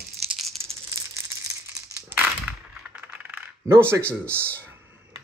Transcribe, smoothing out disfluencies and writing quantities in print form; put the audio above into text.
No sixes.